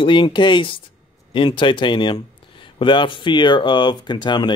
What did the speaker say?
Encased in titanium without fear of contamination.